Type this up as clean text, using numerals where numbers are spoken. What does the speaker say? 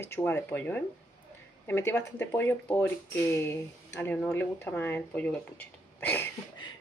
Pechuga de pollo, ¿eh? He metido bastante pollo porque a Leonor le gusta más el pollo que el puchero.